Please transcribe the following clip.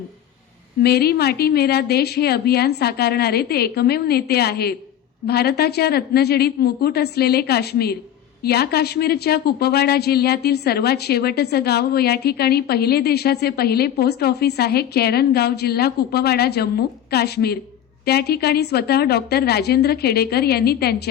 मेरी माटी मेरा देश हे अभियान साकारणारे ते एकमेव नेते आहेत. भारताच्या रत्नजडित मुकुट असलेले काश्मीर. या काश्मीरच्या कुपवाडा जिल्ह्यातील सर्वात शेवटचं गाव व या ठिकाणी पहिले देशाचे पहिले पोस्ट ऑफिस आहे. केरन गाव, जिल्हा कुपवाडा, जम्मू काश्मीर. त्या ठिकाणी स्वतः डॉक्टर राजेंद्र खेडेकर यांनी त्यांच्या.